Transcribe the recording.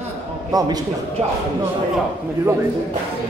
No, mi scusi. Ciao, ciao, come gliel'ho detto.